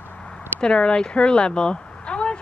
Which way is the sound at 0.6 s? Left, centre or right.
Left.